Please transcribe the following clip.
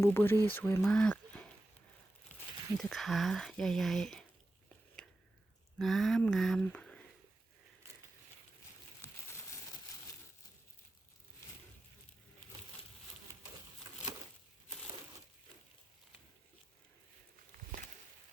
บลูเบอร์รี่สวยมาก มีแต่ขาใหญ่ๆ งามงาม